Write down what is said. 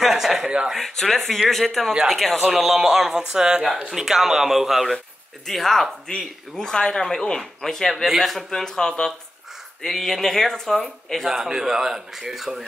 Zeggen, ja. Zullen we even hier zitten? Want ik krijg gewoon een lamme arm van die camera omhoog houden. Die haat, hoe ga je daarmee om? Want je hebt echt een punt gehad dat... Je negeert het gewoon? Je gaat gewoon door. Ja, nu wel. Ja, ik negeer het gewoon.